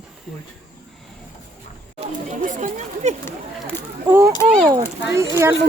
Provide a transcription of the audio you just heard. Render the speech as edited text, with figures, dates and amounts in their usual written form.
Oo. Yan.